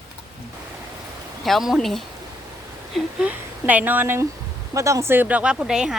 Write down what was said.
แถวหมู่นี้ ได้หน่อหนึ่ง บ่ต้องสืบดอกว่าผู้ใดหา